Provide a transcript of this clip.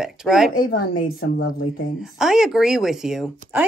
Right? You know, Avon made some lovely things. I agree with you.